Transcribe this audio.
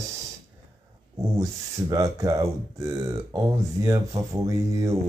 والسبعة كعاود 11e favori.